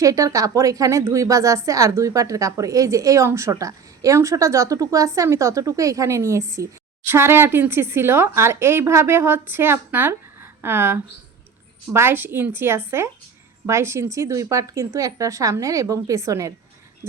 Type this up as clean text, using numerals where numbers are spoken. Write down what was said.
সেটার কাপড় এখানে দুই বাজ আছে আর দুই পাটের কাপড়। এই যে এই অংশটা যতটুকু আছে আমি ততটুকু এখানে নিয়েছি। 8.5 ইঞ্চি ছিল। আর এইভাবে হচ্ছে আপনার 22 ইঞ্চি আছে, 22 ইঞ্চি দুই পাট কিন্তু একটা সামনের এবং পেছনের।